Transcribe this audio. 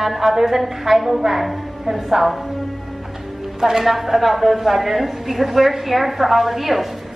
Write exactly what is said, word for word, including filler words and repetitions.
None other than Kylo Ren himself. But enough about those legends, because we're here for all of you.